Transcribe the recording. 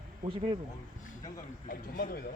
51분. 긴장감이 느껴지네. 전반전이잖아.